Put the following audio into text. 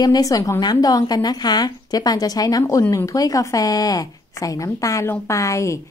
รียมในส่วนของน้ำดองกันนะคะ เจ๊ปานจะใช้น้ำอุ่น1ถ้วยกาแฟ ใส่น้ำตาลลงไป